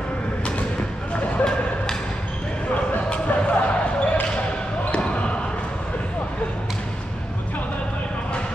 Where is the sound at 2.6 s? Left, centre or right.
Left.